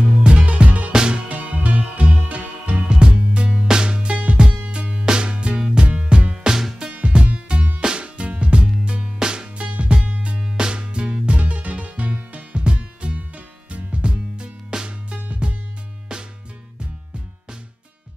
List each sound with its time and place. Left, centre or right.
0.2 s music: right
0.9 s music: right
1.3 s music: right
2.9 s music: right
6.9 s music: right
9.6 s music: right
10.4 s music: right
11.3 s music: right